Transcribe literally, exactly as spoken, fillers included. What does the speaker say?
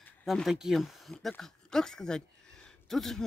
Там такие, так, как сказать, тут.